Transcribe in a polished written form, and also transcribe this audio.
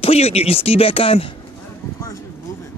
Put your ski back on.